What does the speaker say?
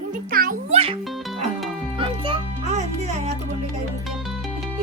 ആ, എന്തിനാ അതിനകത്ത് കൊണ്ട് കൈ മുക്കിയ?